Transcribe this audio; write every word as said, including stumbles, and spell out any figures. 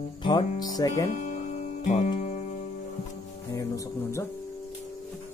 Third, second, third. यहाँ हेर्न सक्नुहुन्छ।